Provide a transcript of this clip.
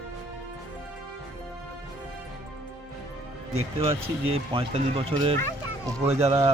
দেখতে পাচ্ছি যে 45 বছরের উপরে যারা